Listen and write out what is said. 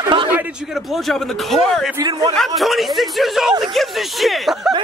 Why did you get a blowjob in the car if you didn't want it? I'm 26 years old, who gives a shit?